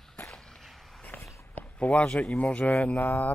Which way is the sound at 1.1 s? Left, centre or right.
Left.